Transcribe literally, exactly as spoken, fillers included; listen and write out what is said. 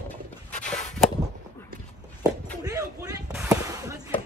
これよこれ、マジで。